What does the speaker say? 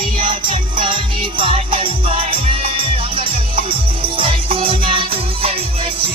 చక్కని పాటలు పాడే. అందరు కలిసి. స్వర్గున దూతలు వచ్చి.